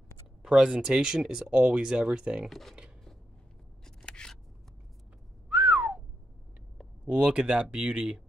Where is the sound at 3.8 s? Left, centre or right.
Centre.